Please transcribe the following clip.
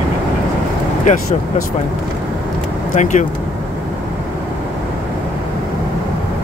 Yeah, sure, that's fine. Thank you.